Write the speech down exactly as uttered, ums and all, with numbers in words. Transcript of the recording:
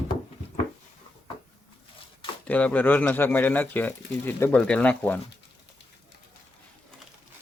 તેલ આપણે રોજના શાક માટે નાખીએ એથી ડબલ તેલ નાખવાનું.